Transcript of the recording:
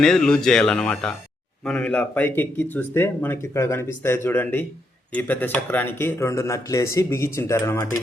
అనేది లూజ్ చేయాలన్నమాట. మనం ఇలా పైకి ఎక్కి చూస్తే మనకి ఇక్కడ కనిపిస్తాయి చూడండి, ఈ పెద్ద చక్రానికి రెండు నట్లేసి బిగించింటారు అనమాట.